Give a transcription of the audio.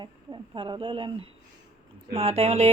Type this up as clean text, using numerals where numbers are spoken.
పర్వాలేదులేండి, మా టైంలో.